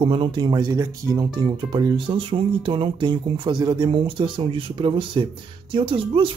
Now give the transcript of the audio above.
Como eu não tenho mais ele aqui, não tenho outro aparelho Samsung, então não tenho como fazer a demonstração disso para você. Tem outras duas